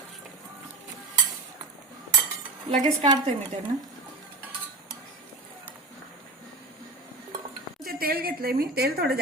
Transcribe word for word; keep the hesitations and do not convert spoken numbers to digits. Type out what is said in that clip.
लगेच काढते मी त्यांना. तेल घेतलंय मी, तेल थोडं.